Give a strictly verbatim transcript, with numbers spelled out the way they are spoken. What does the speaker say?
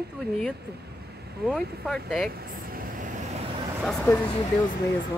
Muito bonito, muito fortex. Essas coisas de Deus mesmo.